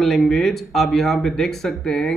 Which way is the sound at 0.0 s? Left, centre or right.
Centre.